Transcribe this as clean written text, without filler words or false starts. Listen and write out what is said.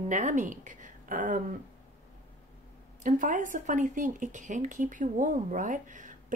Dynamic. And fire's a funny thing. It can keep you warm, right? But